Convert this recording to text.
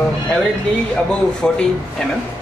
Averagely above 40 mm.